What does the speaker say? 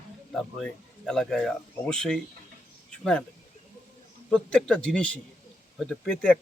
তারপরে এলাকায় অবশ্যই শুনেন, প্রত্যেকটা জিনিসই হয়তো পেতে।